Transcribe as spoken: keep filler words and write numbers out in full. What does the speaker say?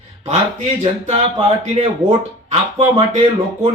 ભારતીય જનતા પાર્ટીને વોટ આપવા માટે લોકો.